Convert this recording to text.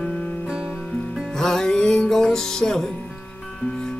I ain't gonna sell it.